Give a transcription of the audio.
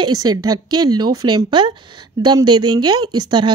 इसे ढक के लो फ्लेम पर दम दे देंगे इस तरह।